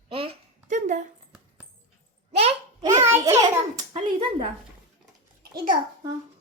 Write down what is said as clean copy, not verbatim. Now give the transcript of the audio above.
ഇതെന്താ? അല്ല, ഇതെന്താ? ഇതോ? ആ.